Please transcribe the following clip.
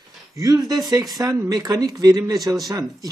%80 mekanik verimle çalışan